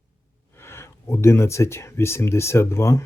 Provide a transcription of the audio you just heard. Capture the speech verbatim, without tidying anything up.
одинадцять вісімдесят два.